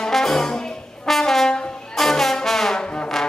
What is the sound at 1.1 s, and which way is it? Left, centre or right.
Brass instrument, centre.